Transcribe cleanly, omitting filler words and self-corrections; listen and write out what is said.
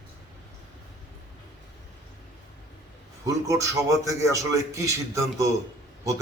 ফুলকোট সভা থেকে আসলে কি সিদ্ধান্ত হতে